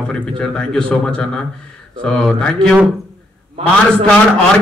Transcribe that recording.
Offer ఇప్పించారు. Thank you so much అన్న. So thank you Mars card.